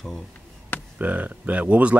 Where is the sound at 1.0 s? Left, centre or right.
Right.